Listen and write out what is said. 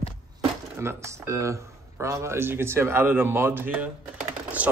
And that's the Braava. As you can see, I've added a mod here.